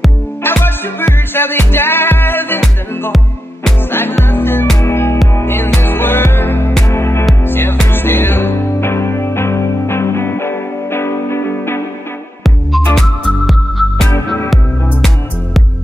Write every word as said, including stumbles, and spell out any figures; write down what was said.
I watch the birds how they dive in and gone. It's like nothing in this world ever still.